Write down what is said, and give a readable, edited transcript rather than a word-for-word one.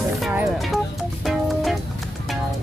คล้ายๆแบบ